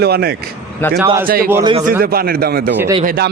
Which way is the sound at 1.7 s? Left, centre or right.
Right.